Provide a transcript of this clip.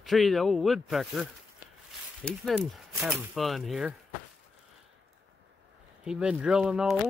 Tree, the old woodpecker, he's been having fun here. He's been drilling all